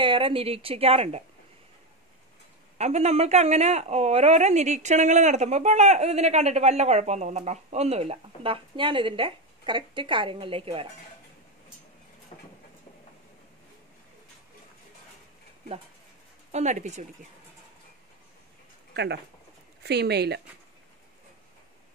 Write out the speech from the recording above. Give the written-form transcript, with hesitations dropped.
ഏറെ നിരീക്ഷിക്കാറുണ്ട്. അപ്പം നമ്മൾക്ക് അങ്ങനെ ഓരോരോ നിരീക്ഷണങ്ങൾ നടത്തുമ്പോൾ ഇപ്പോൾ ഇതിനെ കണ്ടിട്ട് വല്ല കുഴപ്പമൊന്നും തോന്നുന്നുണ്ടോ? ഒന്നുമില്ല. ദാ ഞാനിതിന്റെ കറക്റ്റ് കാര്യങ്ങളിലേക്ക് വരാം. ദാ ഒന്ന് അടുപ്പിച്ച് പിടിക്കുക. കണ്ടോ, ഫീമെയിൽ.